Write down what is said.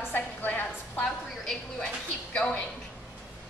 A second glance, plow through your igloo and keep going.